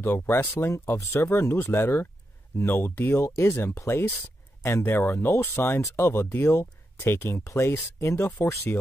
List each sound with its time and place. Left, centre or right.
0.0 s speech: left